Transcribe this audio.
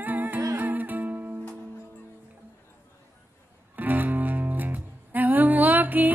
Now I'm walking.